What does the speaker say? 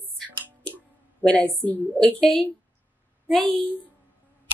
When I see you, okay? Bye.